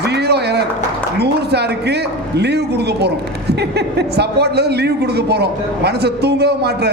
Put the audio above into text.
Zero error. 100 சாருக்கு leave கொடுக்க போறோம். சப்போர்ட்ல லீவ் கொடுக்க போறோம். மனுஷன் தூங்கவே மாட்டாரு.